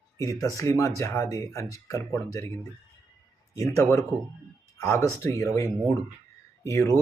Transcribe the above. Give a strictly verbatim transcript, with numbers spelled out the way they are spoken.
ఇది తస్లీమా జహాదే అని కనుక్కోవడం జరిగింది. ఇంతవరకు ఆగస్టు ఇరవై మూడు ఈ రోజు.